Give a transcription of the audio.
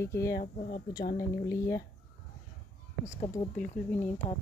गई है, अब अब्बू जान ने न्यू ली है, उसका दूध बिल्कुल भी नहीं था।